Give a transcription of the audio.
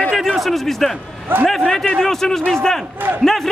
Nefret ediyorsunuz bizden. Nefret ediyorsunuz bizden. Nefret.